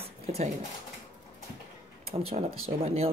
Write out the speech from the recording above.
container. I'm trying not to show my nails.